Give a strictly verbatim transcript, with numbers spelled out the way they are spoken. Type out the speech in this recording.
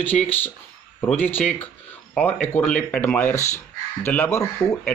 Cheeks, rosy cheek or a coral lip admires the lover who.